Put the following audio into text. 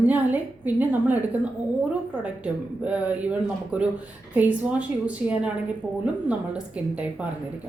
അറിഞ്ഞാലേ പിന്നെ നമ്മൾ എടുക്കുന്ന ഓരോ പ്രൊഡക്റ്റും, ഈവൻ നമുക്കൊരു face wash use ചെയ്യാനാണെങ്കിൽ പോലും നമ്മളുടെ സ്കിൻ ടൈപ്പ് അറിഞ്ഞിരിക്കണം.